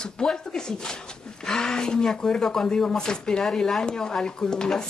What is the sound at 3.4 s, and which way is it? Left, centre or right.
Speech, centre.